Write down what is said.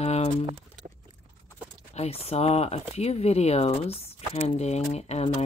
I saw a few videos trending and I